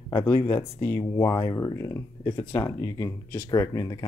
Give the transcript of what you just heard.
I believe that's the Y version. If it's not, you can just correct me in the comments.